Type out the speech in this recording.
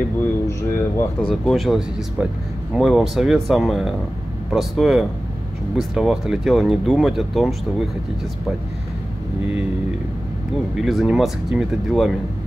Бы уже вахта закончилась, идти спать. Мой вам совет самое простое, чтобы быстро вахта летела, не думать о том, что вы хотите спать. И, ну, или заниматься какими-то делами.